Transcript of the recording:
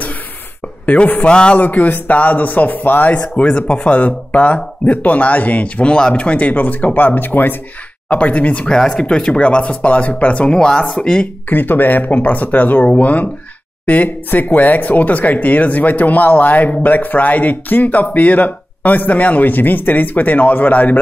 Eu falo que o Estado só faz coisa para detonar a gente. Vamos lá, Bitcoin Trade para você comprar bitcoins a partir de R$ 25, CryptoSteel para gravar suas palavras de recuperação no aço e CryptoBR para comprar sua Trezor One, T, CQX, outras carteiras. E vai ter uma live Black Friday quinta-feira, antes da meia-noite, 23h59, horário de